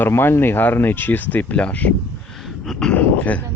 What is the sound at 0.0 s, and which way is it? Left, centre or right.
Speech, left.